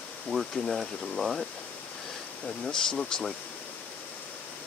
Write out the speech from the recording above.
Working at it a lot. And this looks like